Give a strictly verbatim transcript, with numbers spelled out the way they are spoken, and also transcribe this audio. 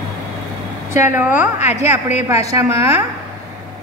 ચલો, આજે આપણે ભાષામાં.